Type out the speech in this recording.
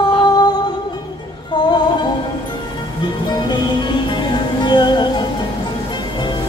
可會仍未變樣。